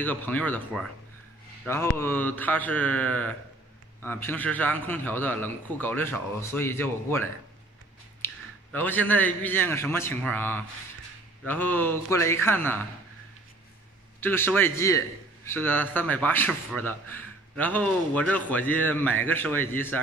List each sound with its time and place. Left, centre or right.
0.0 s a man's voice: centre
8.2 s a sound: centre
8.7 s a man's voice: centre
14.2 s a man's voice: centre